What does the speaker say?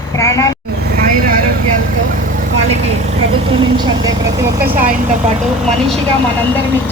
ప్రాణాలు ఆయుర ఆరోగ్యాలతో వాళ్ళకి ప్రభుత్వం నుంచి అందే ప్రతి ఒక్క సాయంతో పాటు మనిషిగా మనందరం.